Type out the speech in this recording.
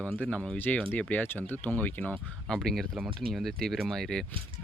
வந்து நம்ம விஜய் வந்து எப்படியாச்சும் வந்து தூங்க வைக்கணும் அப்படிங்கிறதுல மட்டும் நீ வந்து தீவிரமாக இரு.